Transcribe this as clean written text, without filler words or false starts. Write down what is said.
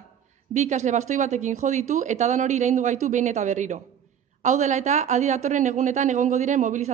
Bi ikasle bastoi batekin jo ditu eta dan hori iraindu gaitu behin eta berriro. Hau dela eta, adi datorren egunetan egongo diren mobilizazioetara.